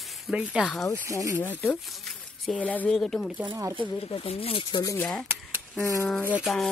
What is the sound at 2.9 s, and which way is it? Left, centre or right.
Speech, centre.